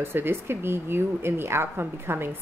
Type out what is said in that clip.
So this could be you in the outcome becoming